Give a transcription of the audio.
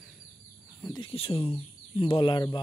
আমাদের কিছু বলার বা।